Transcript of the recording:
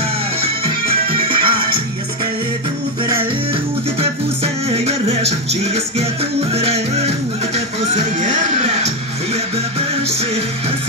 JSK tufrar, wtet afus ay arrac, JSK tufrar, wtet afus ay arrac. Ya baba ccix.